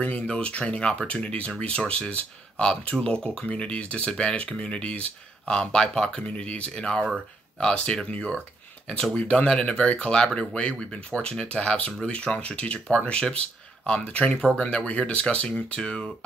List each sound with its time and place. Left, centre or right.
0.3 s speech: left